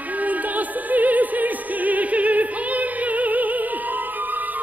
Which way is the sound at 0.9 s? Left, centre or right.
Right.